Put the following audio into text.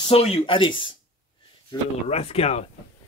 Saw you, Hades, you little rascal.